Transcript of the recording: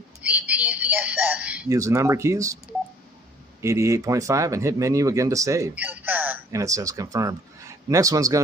CTCSS. Use the number keys, 88.5, and hit menu again to save. Confirm. And it says confirmed. Next one's going